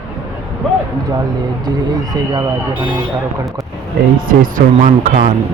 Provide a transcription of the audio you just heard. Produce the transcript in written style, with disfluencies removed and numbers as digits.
জানলে যে এই সেই জায়গা যেখানে শাহরুখ খান, এই সেই সলমান খান।